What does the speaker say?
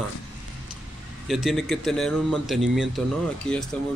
Ya tiene que tener un mantenimiento, ¿no? Aquí ya estamos.